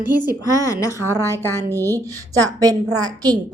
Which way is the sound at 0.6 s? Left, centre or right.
Centre.